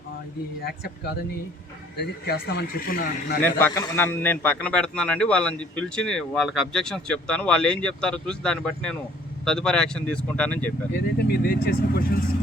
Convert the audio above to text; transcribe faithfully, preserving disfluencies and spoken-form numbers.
ఇది యాక్సెప్ట్ కాదని రిజెక్ట్ చేస్తామని చెప్పున్నా. నేను పక్కన నన్ను నేను పక్కన పెడుతున్నానండి. వాళ్ళని పిలిచి వాళ్ళకి అబ్జెక్షన్స్ చెప్తాను. వాళ్ళు ఏం చెప్తారో చూసి దాన్ని బట్టి నేను తదుపరి యాక్షన్ తీసుకుంటానని చెప్పారు. ఏదైతే మీరు రేజ్ చేసిన క్వశ్చన్స్.